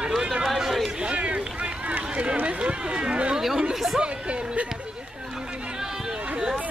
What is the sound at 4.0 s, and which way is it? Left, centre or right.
Chatter, right.